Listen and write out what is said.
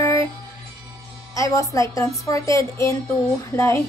I was like transported into like